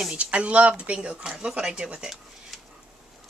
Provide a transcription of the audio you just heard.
Image. I love the bingo card. Look what I did with it.